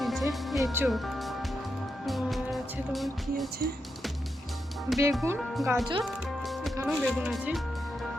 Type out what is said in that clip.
এই যে এঁচোড়, আর আছে তোমার কি আছে, বেগুন, গাজর, এখানেও বেগুন আছে।